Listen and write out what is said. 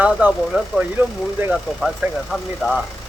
하다 보면 또 이런 문제가 또 발생을 합니다.